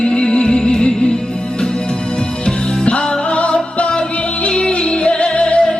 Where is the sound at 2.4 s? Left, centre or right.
Left.